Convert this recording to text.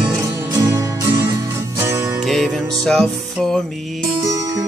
Gave himself for me.